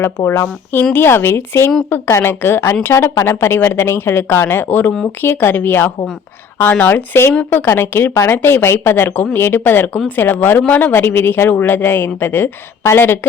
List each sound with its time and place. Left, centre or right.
0.3 s a woman's voice: left